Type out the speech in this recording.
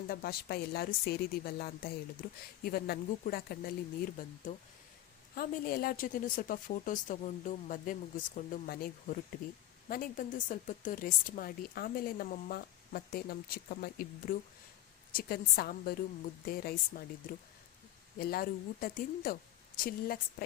ಬಾಷ್ಪ ಎಲ್ಲರೂ ಸೇರಿದೀವಲ್ಲ ಅಂತ ಹೇಳಿದ್ರು. ಇವನ್ ನನಗೂ ಕೂಡ ಕಣ್ಣಲ್ಲಿ ನೀರು ಬಂತು. ಆಮೇಲೆ ಎಲ್ಲರ ಜೊತೆನೂ ಸ್ವಲ್ಪ ಫೋಟೋಸ್ ತೊಗೊಂಡು ಮದುವೆ ಮುಗಿಸ್ಕೊಂಡು ಮನೆಗೆ ಹೊರಟ್ವಿ. ಮನೆಗೆ ಬಂದು ಸ್ವಲ್ಪ ಹೊತ್ತು ರೆಸ್ಟ್ ಮಾಡಿ ಆಮೇಲೆ ನಮ್ಮಮ್ಮ ಮತ್ತು ನಮ್ಮ ಚಿಕ್ಕಮ್ಮ ಇಬ್ಬರು ಚಿಕನ್ ಸಾಂಬಾರು, ಮುದ್ದೆ, ರೈಸ್ ಮಾಡಿದರು. ಎಲ್ಲರೂ ಊಟ ತಿಂದು ಚಿಲ್ಲಾಗಿ.